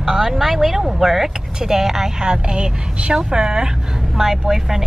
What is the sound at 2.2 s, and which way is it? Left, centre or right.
Speech, right.